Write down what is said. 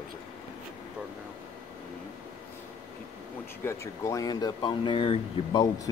Start now. Once you got your gland up on there, your bolts